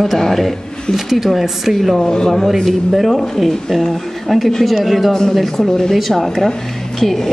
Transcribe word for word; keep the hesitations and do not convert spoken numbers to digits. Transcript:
Notare, il titolo è Free Love, amore libero, e eh, anche qui c'è il ritorno del colore dei chakra che